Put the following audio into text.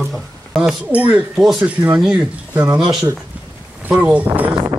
Da nas uvijek podsjeti na njih te na našeg prvog predsjednika.